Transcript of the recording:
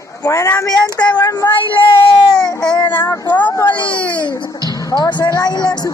Buen ambiente, buen baile en Aquópolis. José Laile.